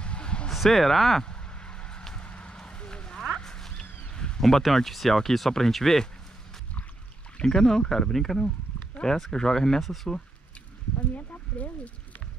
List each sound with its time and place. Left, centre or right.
0.0 s a sound: left
0.5 s speech: centre
1.2 s a sound: left
4.4 s speech: centre
7.4 s speech: centre
8.1 s speech: centre
11.0 s speech: left